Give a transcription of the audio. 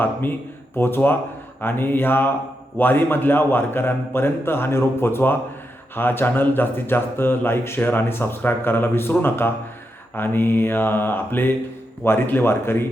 बातमी पोहोचवा आणि ह्या वारीमधल्या वारकऱ्यांपर्यंत हा निरोप पोचवा. हा चॅनल जास्तीत जास्त लाईक, शेअर आणि सबस्क्राईब करायला विसरू नका आणि आपले वारीतले वारकरी.